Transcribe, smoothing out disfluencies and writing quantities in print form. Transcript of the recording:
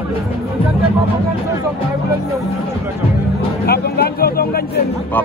Diggante Papa Ngane Sokh, waaye bu leen ñëw. Papa Ngane Sokh, Ngagne Sène.